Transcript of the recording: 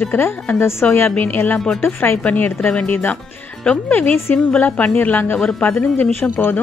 இருக்கிற அந்த சோயாபீன் எல்லாம் போட்டு ஃப்ரை பண்ணி எடுத்துட வேண்டியதுதான். ரொம்பவே சிம்பிளாக பண்ணிடலாங்க. ஒரு 15 நிமிஷம் போதும்.